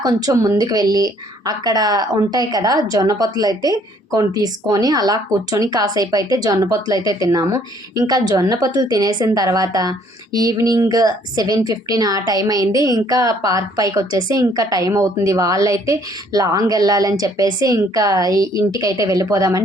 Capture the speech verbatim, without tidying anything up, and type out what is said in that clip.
కొంచెం ముందుకు వెళ్ళి అక్కడ ఉంటాయి కదా జొన్న పొత్తులు అయితే కొన్ని తీసుకొని అలా కూర్చొని కాసేపు అయితే జొన్న పొత్తులు అయితే తిన్నాము. ఇంకా జొన్న పొత్తులు తినేసిన తర్వాత evening seven fifteen ఆ టైం అయింది. ఇంకా పార్క్ పైకి వచ్చేసి ఇంకా టైం అవుతుంది, వాళ్ళైతే లాంగ్ వెళ్ళాలని చెప్పేసి ఇంకా ఇంటికైతే వెళ్ళిపోదామని.